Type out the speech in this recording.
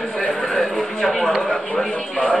Ficha jugadora, por eso, para.